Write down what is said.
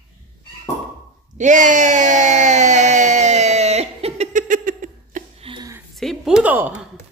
¡Yeah! Sí pudo.